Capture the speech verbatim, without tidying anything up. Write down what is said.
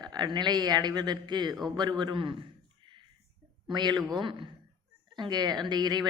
நிலையை அடைவதற்கு ஒவ்வொருவரும் முயலுவோம். அங்கே அந்த இறைவன்.